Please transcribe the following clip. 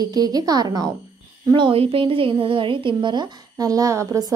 ഡീക്കേക്ക് കാരണമാവും. നമ്മൾ oil paint ചെയ്യുന്നത് വഴി ടിമ്പർ നല്ല